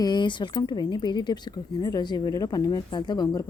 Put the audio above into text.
Welcome to Veni BD tips cooking. రోజు ఈ వీడియోలో పండు మిరపకాయలతో గోంగూర.